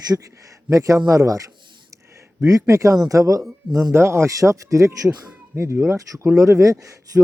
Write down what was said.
Küçük mekanlar var. Büyük mekanın tabanında ahşap direk ne diyorlar? Çukurları ve